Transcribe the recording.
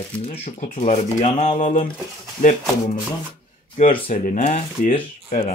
Şu kutuları bir yana alalım. Laptopumuzun görseline bir beraber.